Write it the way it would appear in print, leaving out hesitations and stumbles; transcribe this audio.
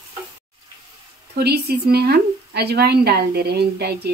थोड़ी सी इसमें हम अजवाइन डाल दे रहे हैं।